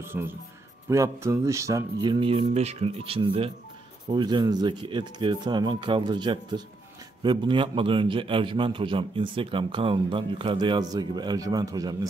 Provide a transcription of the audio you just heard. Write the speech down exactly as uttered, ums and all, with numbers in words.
Bu yaptığınız işlem yirmi yirmi beş gün içinde o üzerinizdeki etkileri tamamen kaldıracaktır. Ve bunu yapmadan önce Ercüment Hocam Instagram kanalından yukarıda yazdığı gibi Ercüment Hocam.